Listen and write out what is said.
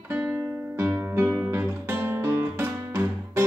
(no speech)